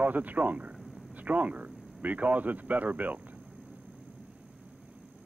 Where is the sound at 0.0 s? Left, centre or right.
Right.